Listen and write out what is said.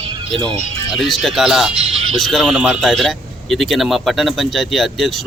ಏನು ಅನಿರ್ದಿಷ್ಟ ಕಾಲ ಮುಷ್ಕರವನ್ನು ಮಾಡ್ತಾ ಇದ್ದಾರೆ. ಇದಕ್ಕೆ ನಮ್ಮ ಪಟ್ಟಣ ಪಂಚಾಯತಿ ಅಧ್ಯಕ್ಷರು.